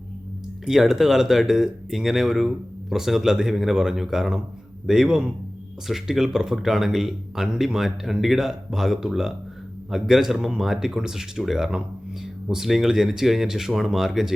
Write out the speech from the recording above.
ഈ അടുത്ത കാലത്തായിട്ട് ഇങ്ങനെ ഒരു പ്രസംഗത്തിൽ അദ്ദേഹം ഇങ്ങനെ പറഞ്ഞു, കാരണം ദൈവം സൃഷ്ടികൾ പെർഫെക്റ്റ് ആണെങ്കിൽ അണ്ടിയുടെ ഭാഗത്തുള്ള അഗ്രചർമ്മം മാറ്റിക്കൊണ്ട് സൃഷ്ടിച്ചുകൂടെ? കാരണം മുസ്ലിങ്ങൾ ജനിച്ചു കഴിഞ്ഞതിന് ശേഷമാണ് മാർഗം.